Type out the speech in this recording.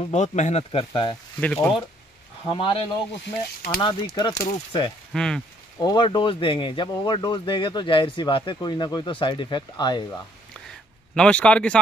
बहुत मेहनत करता है। बिल्कुल। और हमारे लोग उसमें अनाधिकृत रूप से ओवरडोज देंगे। जब ओवरडोज देंगे तो जाहिर सी बात है कोई ना कोई तो साइड इफेक्ट आएगा। नमस्कार किसान।